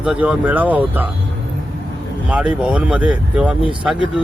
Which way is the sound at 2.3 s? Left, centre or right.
Centre.